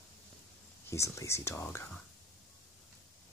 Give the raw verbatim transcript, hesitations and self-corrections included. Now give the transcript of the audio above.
He's a lazy dog, huh?